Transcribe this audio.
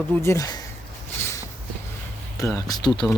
Дудель. Так, тут у